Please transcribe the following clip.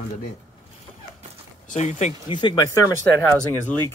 Underneath. So you think my thermostat housing is leaking?